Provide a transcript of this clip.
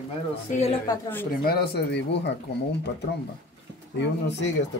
Sigue los patrones. Primero se dibuja como un patrón, va. Y uno sigue este.